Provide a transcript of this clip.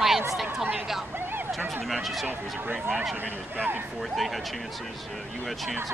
My instinct told me to go. In terms of the match itself, it was a great match. I mean, it was back and forth. They had chances, you had chances.